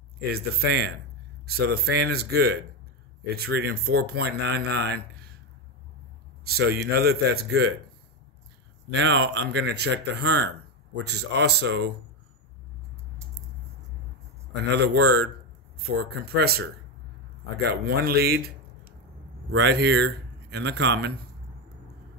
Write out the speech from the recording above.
Is the fan. So the fan is good. It's reading 4.99. So you know that that's good. Now I'm going to check the HERM, which is also another word for compressor. I got one lead right here in the common.